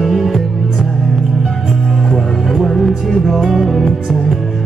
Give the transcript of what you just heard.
เต็มใจ ความหวังที่รอในใจ